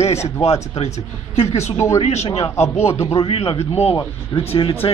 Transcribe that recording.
10, 20, 30. Тільки судове рішення або добровільна відмова від цієї ліцензії.